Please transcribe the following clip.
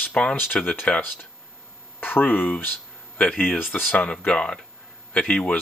Response to the test proves that he is the Son of God, that he was